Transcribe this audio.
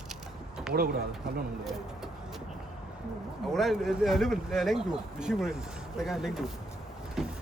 ஓடக்கூடாது, தள்ளணும் உங்களுக்கு. Og der er alligevel længe du. Vi siger, der kan længe du.